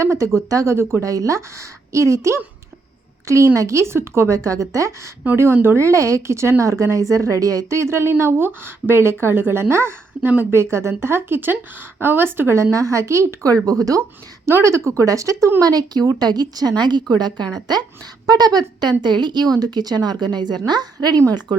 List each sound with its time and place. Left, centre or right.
0.0 s a woman's voice: right
1.0 s a woman's voice: right
10.6 s a woman's voice: right
12.7 s speech: right
14.4 s speech: right
15.6 s a woman's voice: right